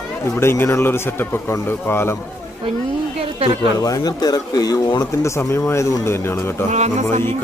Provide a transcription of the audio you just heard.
ഇവിടെ ഇങ്ങനെയുള്ളൊരു സെറ്റപ്പ് ഒക്കെ ഉണ്ട്. പാലം, തൂക്കുപാലം. ഭയങ്കര തിരക്ക് ഈ ഓണത്തിന്റെ സമയമായതുകൊണ്ട് തന്നെയാണ് കേട്ടോ. നമ്മൾ ഈ